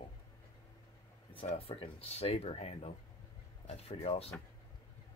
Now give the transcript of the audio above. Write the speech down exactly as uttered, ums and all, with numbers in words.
It's a freaking saber handle. That's pretty awesome.